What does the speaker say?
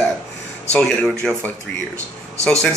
So he had to go to jail for like 3 years. So since